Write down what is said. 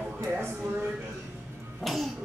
Password.